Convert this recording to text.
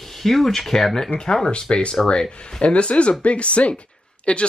Huge cabinet and counter space array. And this is a big sink. It just